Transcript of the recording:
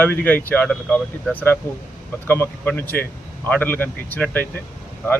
యథావిధిగా ఇచ్చే ఆర్డర్లు కాబట్టి దసరాకు బతుకమ్మకి ఇప్పటి నుంచే ఆర్డర్లు కనుక ఇచ్చినట్టయితే.